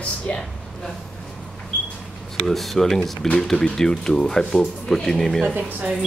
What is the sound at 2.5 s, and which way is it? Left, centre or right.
Speech, centre.